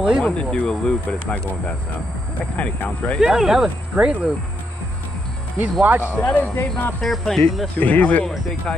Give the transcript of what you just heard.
I wanted to do a loop, but it's not going fast enough. That kind of counts, right? That was great loop. He's watched. That is Dave Knopp's airplane from this forward.